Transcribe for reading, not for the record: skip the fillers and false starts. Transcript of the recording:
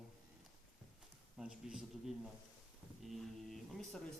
Менш більш задовільна. І, ну, місце реєстрації.